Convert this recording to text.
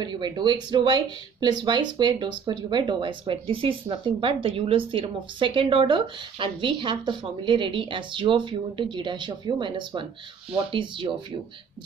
U by dou x dou y plus y square dou square u by dou y square. This is nothing but the Euler's theorem of second order, and we have the formula ready as g of u into g dash of u minus 1. What is g of u?